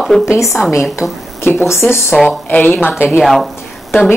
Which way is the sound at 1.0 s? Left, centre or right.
Left.